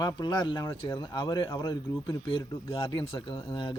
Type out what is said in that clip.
ആ പിള്ളേരെല്ലാം കൂടെ ചേർന്ന് അവരുടെ ഒരു ഗ്രൂപ്പിന് പേരിട്ടു ഗാർഡിയൻസ്.